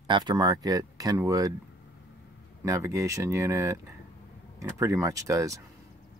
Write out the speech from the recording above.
Aftermarket Kenwood navigation unit, and it pretty much does.